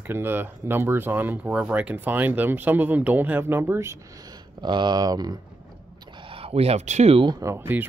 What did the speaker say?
The numbers on them wherever I can find them. Some of them don't have numbers. We have two. Oh, these